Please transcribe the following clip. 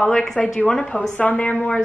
Follow it because I do want to post on there more.